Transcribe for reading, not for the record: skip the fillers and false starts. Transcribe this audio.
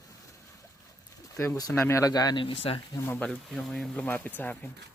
Ito yung gusto namin alagaan, yung isa, yung lumapit sa akin.